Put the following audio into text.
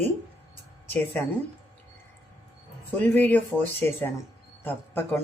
చేశాను. Full video post చేశాను, తప్పకుండా.